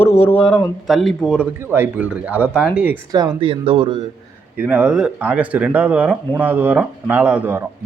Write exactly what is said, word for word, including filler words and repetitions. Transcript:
ஒரு ஒரு வாரம் வந்து தள்ளி போகிறதுக்கு வாய்ப்புகள் இருக்குது. அதை தாண்டி எக்ஸ்ட்ரா வந்து எந்த ஒரு இதுவுமே, அதாவது ஆகஸ்ட் ரெண்டாவது வாரம், மூணாவது வாரம், நாலாவது வாரம்.